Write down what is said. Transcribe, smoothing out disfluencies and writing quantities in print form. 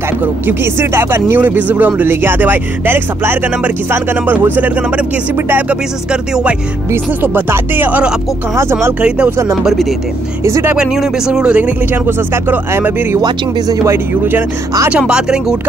करो, क्योंकि इसी टाइप का new new business video हम लेके आते हैं भाई। डायरेक्ट सप्लायर का नंबर, किसान का नंबर, होलसेलर का नंबर, किसी भी टाइप का बिजनेस करते हो भाई, बिजनेस तो बताते हैं और आपको कहां से माल खरीदना है उसका नंबर भी देते हैं। इसी टाइप का new new business video देखने के लिए चैनल को सब्सक्राइब करो। I am Abir, you watching Business YT YouTube channel. आज हम बात करेंगे गुटखा।